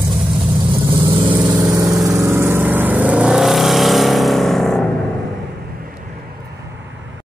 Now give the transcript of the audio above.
(no speech)